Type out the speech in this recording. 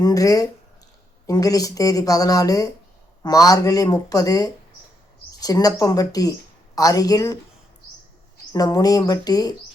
இன்று இங்கிலீஷ் தேதி 14 மார்கழி 30 சின்னப்பம்பட்டி அருகில் நம் முனியம்பட்டி.